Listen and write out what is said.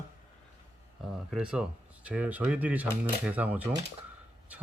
그래서 저희들이 잡는 대상 어종.